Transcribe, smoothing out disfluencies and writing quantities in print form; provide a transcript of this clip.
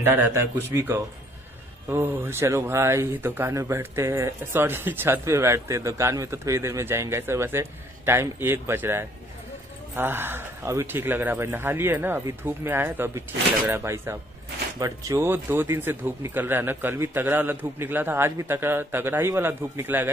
ठंडा रहता है, कुछ भी कहो। ओह चलो भाई दुकान में बैठते हैं, सॉरी छत पे बैठते हैं, दुकान में तो थोड़ी देर में जाएंगे सर। वैसे टाइम 1 बज रहा है। अभी ठीक लग रहा है भाई, नहा लिए ना, अभी धूप में आए तो अभी ठीक लग रहा है भाई साहब। बट जो 2 दिन से धूप निकल रहा है ना, कल भी तगड़ा वाला धूप निकला था, आज भी तगड़ा ही वाला धूप निकला है।